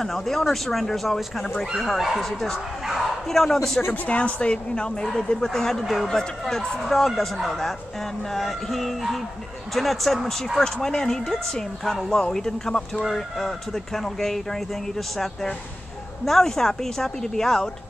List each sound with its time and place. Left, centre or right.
0.0 s speech: centre
3.9 s speech: left; by 10.6 s centre
10.6 s speech: centre